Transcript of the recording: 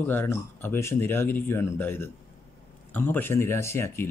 കാരണം അപേക്ഷ നിരാകരിക്കുകയാണുണ്ടായത്. അമ്മ പക്ഷേ നിരാശയാക്കിയില്ല.